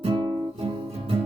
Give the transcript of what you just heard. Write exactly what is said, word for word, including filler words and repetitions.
(no speech)